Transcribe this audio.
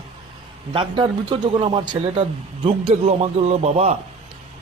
ডাকনার ভিতর যখন আমার ছেলেটা ঢুক দেখলো, আমাকে বললো, বাবা।